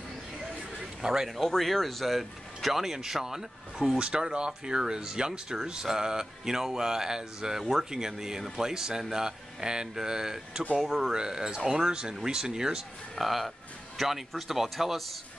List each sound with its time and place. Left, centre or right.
1.0 s speech: centre
1.5 s speech: centre
4.0 s speech: right
13.1 s speech: centre